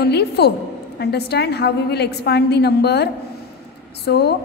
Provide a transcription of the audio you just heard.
Only 4. Understand how we will expand the number? So